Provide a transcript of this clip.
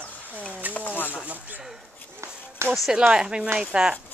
What's it like having made that?